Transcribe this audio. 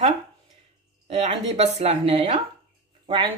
عندي بصله هنايا وعندي.